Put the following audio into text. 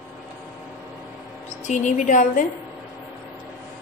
चीनी भी डाल दें।